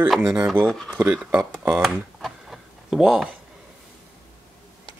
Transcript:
And then I will put it up on the wall.